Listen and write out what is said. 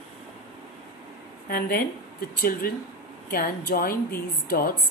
And then the children can join these dots.